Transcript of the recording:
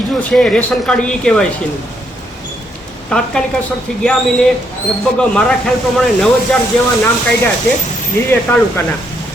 બીજું છે ration card ઈ કેવાયસીનું. તાત્કાલિક અસરથી ગયા મહિને લગભગ મારા ખ્યાલ પ્રમાણે 9000 જેવા નામ કાઢ્યા છે લીલિયા તાલુકાના.